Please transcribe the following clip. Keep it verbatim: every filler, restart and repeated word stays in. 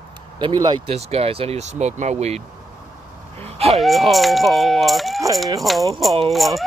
Let me light this, guys. I need to smoke my weed. Hey ho ho, hey ho ho.